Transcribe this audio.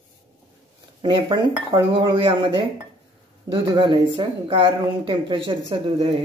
आणि आपण हळूहळू यामध्ये दूध घालायचं. गार रूम टेम्परेचरचं दूध आहे.